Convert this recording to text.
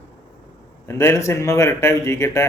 എന്തായാലും സിനിമ വരട്ടെ, വിജയിക്കട്ടെ.